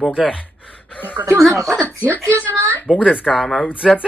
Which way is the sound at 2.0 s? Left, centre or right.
Right.